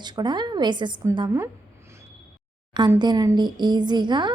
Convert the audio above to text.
కూడా వేసేసుకుందాము. అంతేనండి, ఈజీగా.